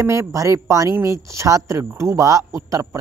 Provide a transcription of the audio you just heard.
में भरे पानी में छात्र डूबा। उत्तर।